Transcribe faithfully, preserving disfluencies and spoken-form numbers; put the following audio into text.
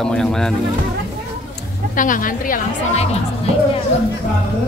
Mau yang mana nih? Kita nggak ngantri ya, langsung naik, langsung naik ya.